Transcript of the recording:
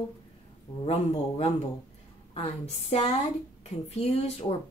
Rumble, rumble. I'm sad, confused, or